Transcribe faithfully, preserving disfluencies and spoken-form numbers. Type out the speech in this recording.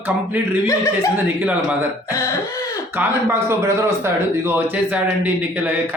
Complete review ఇచ్చేసింది నిఖిల్ వాళ్ళ mother. Comment box లో బ్రదర్ వస్తాడు, ఇగో వచ్చేసాడండి నిఖిల్.